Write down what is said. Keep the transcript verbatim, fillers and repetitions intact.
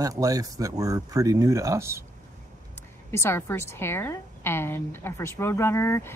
Plant life that were pretty new to us. We saw our first hare and our first roadrunner.